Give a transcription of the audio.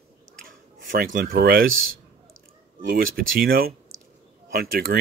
Franklin Perez, Luis Patino, Hunter Greene.